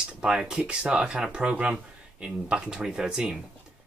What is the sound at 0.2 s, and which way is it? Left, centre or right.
Speech, centre.